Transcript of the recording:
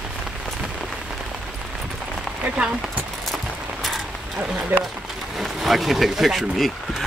Here, Tom. I don't know how to do it. I can't take a picture of me.